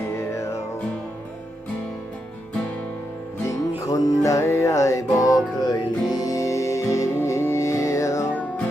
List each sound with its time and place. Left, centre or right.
0.2 s music: left
3.8 s music: left